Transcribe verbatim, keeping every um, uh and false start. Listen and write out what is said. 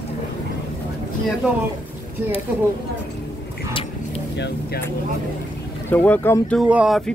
So welcome to uh,